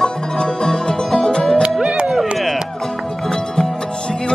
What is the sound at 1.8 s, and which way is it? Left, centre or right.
Music, centre.